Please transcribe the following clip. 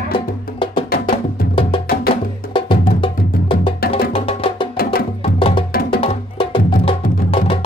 (no speech)